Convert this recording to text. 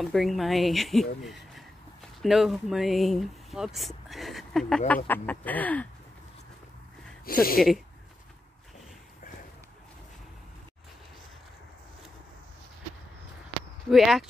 Bring my no, my gloves. It's okay. We actually